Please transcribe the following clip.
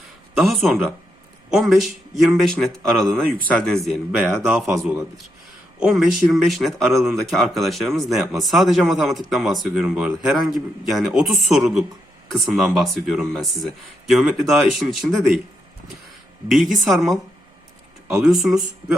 Daha sonra 15-25 net aralığına yükseldiniz diyelim veya daha fazla olabilir. 15-25 net aralığındaki arkadaşlarımız ne yapmalı? Sadece matematikten bahsediyorum bu arada. Herhangi bir, yani 30 soruluk kısımdan bahsediyorum ben size. Geometri daha işin içinde değil. Bilgi sarmal alıyorsunuz ve